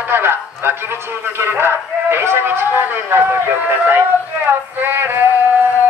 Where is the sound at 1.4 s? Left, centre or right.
Right.